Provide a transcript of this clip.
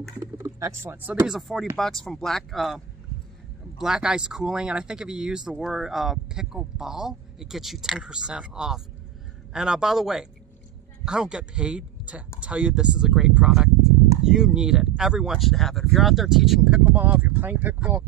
Excellent. So these are 40 bucks from Black Ice Cooling, and I think if you use the word pickleball, it gets you 10% off. And by the way, I don't get paid to tell you this is a great product. You need it. Everyone should have it. If you're out there teaching pickleball, if you're playing pickleball,